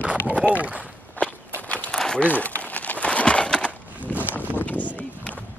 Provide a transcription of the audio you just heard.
Oh! What is it? It's a fucking safe.